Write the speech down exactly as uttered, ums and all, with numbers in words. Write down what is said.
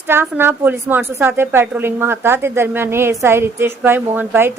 સ્ટાફના પોલીસ માણસો સાથે પેટ્રોલિંગમાં હતા. તે દરમિયાન એસઆઈ રીતેશભાઈ મોહનભાઈ.